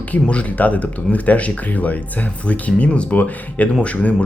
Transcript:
Жуки можуть літати, тобто в них теж є крила, і це великий мінус, бо я думав, що вони можуть.